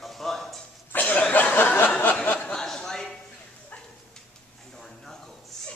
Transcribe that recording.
A butt. A flashlight and our knuckles.